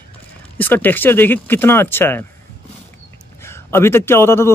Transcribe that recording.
इसका टेक्सचर देखिए कितना अच्छा है। अभी तक क्या होता था।